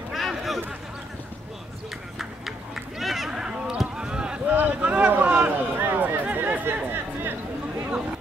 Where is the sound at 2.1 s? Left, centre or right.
Centre.